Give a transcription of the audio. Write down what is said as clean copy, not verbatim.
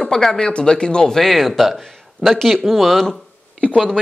Pagamento daqui 90, daqui um ano e quando